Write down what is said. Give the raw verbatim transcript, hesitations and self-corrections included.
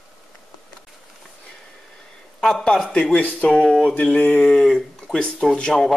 A parte questo, delle, questo diciamo.